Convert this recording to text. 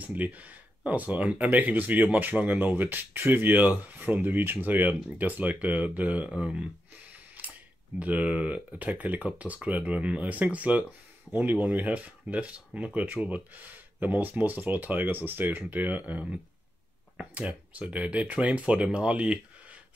Recently. Also, I'm making this video much longer now with trivia from the region. So yeah, just like the attack helicopter squadron. I think it's the only one we have left. I'm not quite sure, but the most of our Tigers are stationed there, and yeah, so they trained for the Mali.